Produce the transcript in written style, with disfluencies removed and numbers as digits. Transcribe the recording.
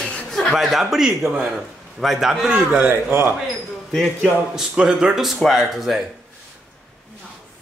Vai dar briga, mano. Vai dar briga, velho. Ó, tem aqui, ó, os corredores dos quartos, velho.